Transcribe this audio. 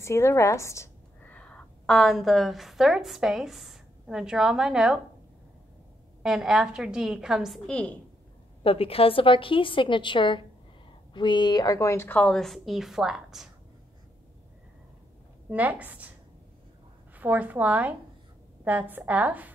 See the rest. On the third space, I'm going to draw my note, and after D comes E. But because of our key signature, we are going to call this E flat. Next, fourth line, that's F.